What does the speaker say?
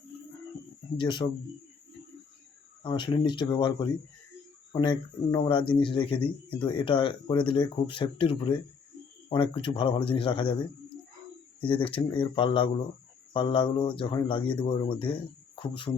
যেসব আমরা সিঁড়ির নিচটা ব্যবহার করি, অনেক নোংরা জিনিস রেখে দিই, কিন্তু এটা করে দিলে খুব সেফটির উপরে অনেক কিছু ভালো ভালো জিনিস রাখা যাবে। এই যে দেখছেন এর পাল্লাগুলো যখনই লাগিয়ে দেবো এর মধ্যে খুব সুন্দর।